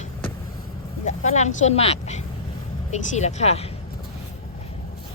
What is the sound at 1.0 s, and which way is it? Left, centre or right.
Speech, left.